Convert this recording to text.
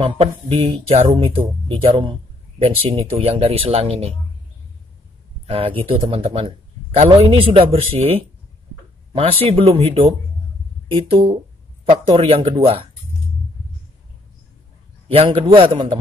Mampet di jarum itu, di jarum bensin itu yang dari selang ini. Nah, gitu teman-teman. Kalau ini sudah bersih, masih belum hidup, itu faktor yang kedua. Yang kedua teman-teman.